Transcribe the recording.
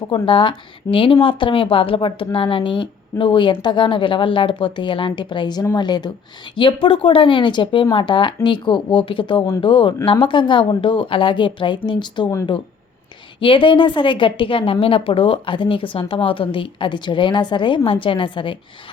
చెప్పకుండా నేను మాత్రమే బాధలు పడుతున్నానని నువ్వు ఎంతగానో విలవల్లాడిపోతే ఎలాంటి ప్రయోజనమూ లేదు. ఎప్పుడు కూడా నేను చెప్పే మాట, నీకు ఓపికతో ఉండు, నమ్మకంగా ఉండు, అలాగే ప్రయత్నించుతూ ఉండు. ఏదైనా సరే గట్టిగా నమ్మినప్పుడు అది నీకు సొంతమవుతుంది. అది చెడైనా సరే మంచైనా సరే.